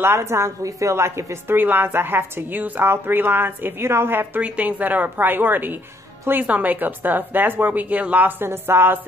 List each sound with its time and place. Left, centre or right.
0.0 s a woman's voice: right